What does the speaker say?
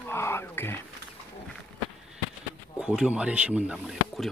아, 이게 고려 말에 심은 나무래요. 고려.